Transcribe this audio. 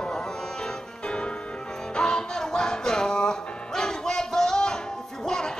No matter weather, rainy weather, if you wanna.